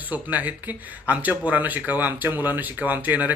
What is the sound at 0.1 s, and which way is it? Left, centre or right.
Speech, centre.